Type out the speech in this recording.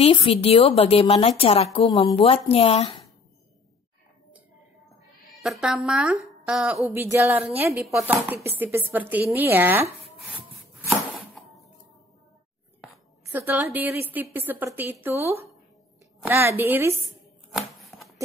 Video bagaimana caraku membuatnya. Pertama, ubi jalarnya dipotong tipis-tipis seperti ini ya. Setelah diiris tipis seperti itu, nah diiris.